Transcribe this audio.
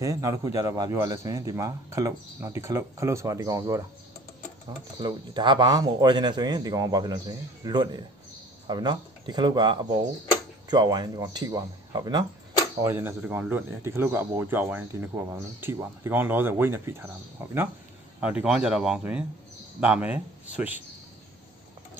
နောက်တစ်ခုကျတော့ဘာပြောရလဲဆိုရင်ဒီမှာခလုတ်နော်ဒီခလုတ်ခလုတ်ဆိုတာဒီကောင်ပြောတာနော်ခလုတ်ဒါကဘာမှမဟုတ် original ဆိုရင်ဒီကောင်ကဘာဖြစ်လဲဆိုရင်လွတ်နေတယ်ဟုတ်ပြီနော်ဒီခလုတ်ကအပေါ်ကိုကြွသွားရင်ဒီကောင်ထိသွားမယ်ဟုတ်ပြီနော် original ဆိုဒီကောင်လွတ်နေတယ်ဒီခလုတ်ကအပေါ်ကိုကြွသွားရင်ဒီနှစ်ခုကဘာလို့ထိသွားမယ်ဒီကောင်လောဆယ် weight နဲ့ဖိထားတာဟုတ်ပြီနော်အဲဒီကောင်ကကြတော့ဘာအောင်ဆိုရင်တာမယ် switch။